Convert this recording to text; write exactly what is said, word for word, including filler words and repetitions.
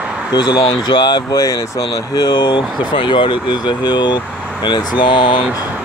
There's a long driveway and it's on a hill. The front yard is a hill and it's long.